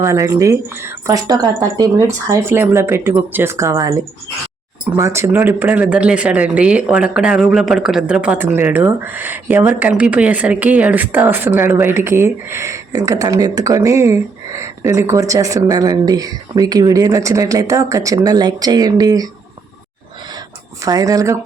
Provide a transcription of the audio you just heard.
కావాలండి. ఫస్ట్ ఒక 30 minutes high ఫ్లేమ్లో పెట్టి కుక్ చేసుకోవాలి. మా చిన్నోడు ఇప్పుడే నిద్రలేసాడండి. వాడు అక్కడే ఆ రూమ్లో పడుకొని నిద్రపోతున్నాడు. ఎవరు కనిపిపోయేసరికి ఏడుస్తూ వస్తున్నాడు బయటికి. ఇంకా తను ఎత్తుకొని నేను కూర చేస్తున్నానండి. మీకు ఈ వీడియో నచ్చినట్లయితే ఒక చిన్న లైక్ చేయండి. ఫైనల్గా.